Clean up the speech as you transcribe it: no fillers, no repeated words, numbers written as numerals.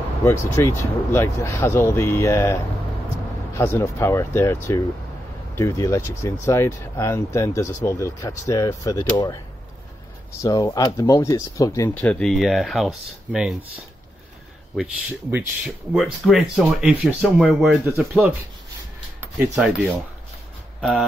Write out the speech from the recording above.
Works a treat, like has all the has enough power there to do the electrics inside, and then there's a small little catch there for the door. So at the moment it's plugged into the house mains, which works great. So if you're somewhere where there's a plug, it's ideal.